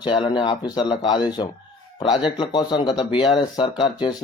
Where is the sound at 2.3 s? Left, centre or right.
Centre.